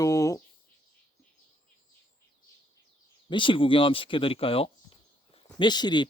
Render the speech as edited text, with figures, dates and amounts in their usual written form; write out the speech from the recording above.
매실 구경 한번 시켜드릴까요? 매실이